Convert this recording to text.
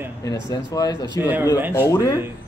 In a sense wise, if she was like a little older.